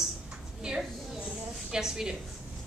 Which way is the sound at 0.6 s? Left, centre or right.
Centre.